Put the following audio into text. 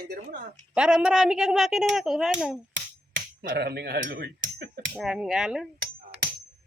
Para marami kang makina nakuha, no? Maraming aloy. Maraming aloy.